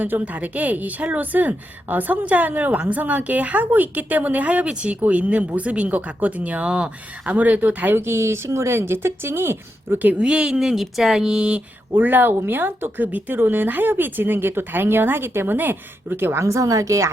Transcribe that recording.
좀 다르게 이 샬롯은 성장을 왕성하게 하고 있기 때문에 하엽이 지고 있는 모습인 것 같거든요. 아무래도 다육이 식물의 이제 특징이 이렇게 위에 있는 잎장이 올라오면 또 그 밑으로는 하엽이 지는 게 또 당연하기 때문에 이렇게 왕성하게.